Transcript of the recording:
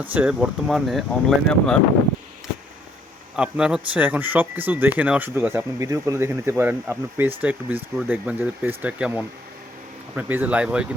হচ্ছে বর্তমানে অনলাইনে আপনার আপনার হচ্ছে এখন সব কিছু দেখে নেওয়ার সুযোগ আছে। আপনি ভিডিও কলে দেখে নিতে পারেন, আপনি পেজটা একটু ভিজিট করে দেখবেন যে পেজটা কেমন, আপনার পেজে লাইভ হয় কি।